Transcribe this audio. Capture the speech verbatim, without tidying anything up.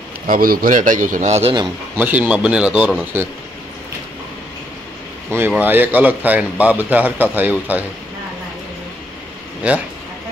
આ બધું ઘરે ટાંક્યું છે ને આ છે ને મશીનમાં બનેલા તોરણ છે મમ્મી, પણ આ એક અલગ થાય ને બા બધા હરખા થાય એવું થાય. હે.